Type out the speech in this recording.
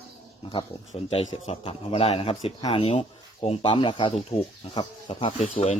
นะครับผมสนใจสอบถามเข้ามาได้นะครับ 15 นิ้วโครงปั๊มราคาถูกๆนะครับ สภาพสวยๆ